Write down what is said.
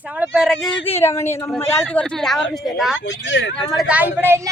നമ്മള് പ്രകൃതി രമണീയം, മലയാളത്തിൽ കുറച്ച് ഗ്രാമർ മിസ്റ്റേക്കാ. നമ്മളിതാ ഇവിടെ.